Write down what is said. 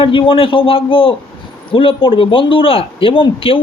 জীবনে সৌভাগ্য খুলে পড়বে বন্ধুরা। এবং কেউ।